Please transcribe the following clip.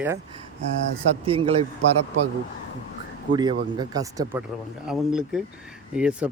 சத்தியங்களை பரப்ப கூடியவங்க, கஷ்டப்படுறவங்க, அவங்களுக்கு.